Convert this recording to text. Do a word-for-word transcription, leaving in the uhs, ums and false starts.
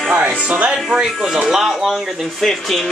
Alright, so that break was a lot longer than fifteen.